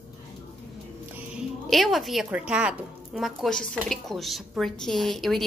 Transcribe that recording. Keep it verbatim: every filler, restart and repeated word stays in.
Eu havia cortado uma coxa sobre coxa, porque eu iria